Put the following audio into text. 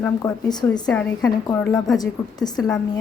কয় পিস হয়েছে। আর এখানে করলা ভাজি করতেছিলাম।